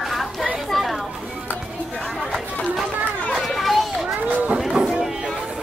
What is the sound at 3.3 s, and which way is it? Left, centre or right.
Children playing, centre.